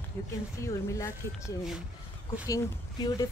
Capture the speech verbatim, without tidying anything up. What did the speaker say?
You can see Urmila kitchen cooking beautiful.